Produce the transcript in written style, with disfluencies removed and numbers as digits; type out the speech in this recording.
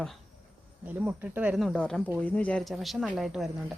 അതിൽ മുട്ടിട്ട് വരുന്നുണ്ട്. ഒരെണ്ണം പോയി എന്ന് വിചാരിച്ച, പക്ഷെ നല്ലതായിട്ട് വരുന്നുണ്ട്.